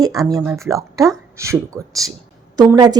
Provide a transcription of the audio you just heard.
আমি আমার ব্লগটা শুরু করছি। তোমরা যে